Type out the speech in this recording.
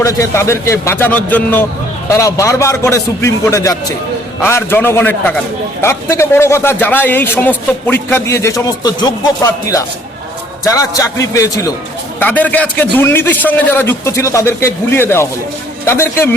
করেছে, তাদেরকে বাঁচানোর জন্য তারা বারবার করে সুপ্রিম কোর্টে যাচ্ছে আর জনগণের টাকা। তার থেকে বড় কথা, যারা এই সমস্ত পরীক্ষা দিয়ে যে সমস্ত যোগ্য প্রার্থীরা যারা চাকরি পেয়েছিল, তাদেরকে আজকে দুর্নীতির সঙ্গে যারা যুক্ত ছিল তাদেরকে গুলিয়ে দেওয়া হলো, তাদেরকে।